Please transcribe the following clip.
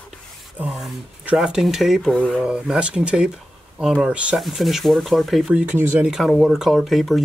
drafting tape or masking tape on our satin finish watercolor paper. You can use any kind of watercolor paper.